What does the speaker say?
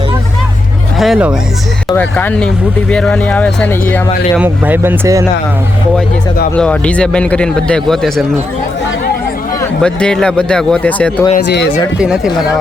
Hello guys, હવે કાનની બુટી પહેરવાની આવે છે ને, એ અમારે અમુક ભાઈબંધ છે એના ખોવાઈ ગઈ છે, તો આમ તો ડીજે બંધ કરીને બધા ગોતે છે. બધે એટલા બધા ગોતે છે, તોય હજી જડતી નથી મારા.